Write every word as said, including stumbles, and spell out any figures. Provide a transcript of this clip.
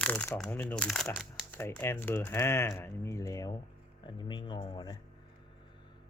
เบอร์สองเป็นโนบิตะไจแอนเบอร์ห้ามีแล้ว อันนี้ไม่งอนะ